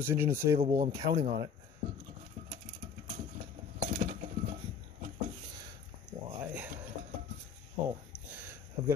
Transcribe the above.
This engine is saveable. I'm counting on it. Why? Oh, I've got